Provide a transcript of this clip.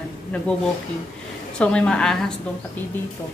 Nagwo-walking. So may mga ahas doon pati dito.